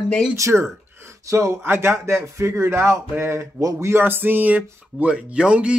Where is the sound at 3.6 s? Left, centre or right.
Right.